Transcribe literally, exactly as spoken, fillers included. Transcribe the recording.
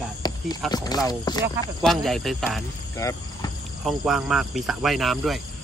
ที่พักของเรา กว้างใหญ่ไพศาล ครับ ห้องกว้างมากมีสระว่ายน้ำด้วย